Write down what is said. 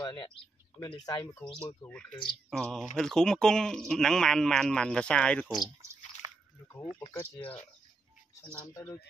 អ្នកមាននិស័យមួយគ្រូមួយគ្រូឃើញ អូហើយលោកគ្រូមកគង់ហ្នឹងម៉ានភាសាអីលោកគ្រូ? លោកគ្រូប្រកាសជាឆ្នាំទៅដូច។